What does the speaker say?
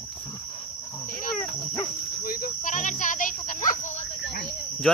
पर अगर ज्यादा ही खतरनाक होगा तो।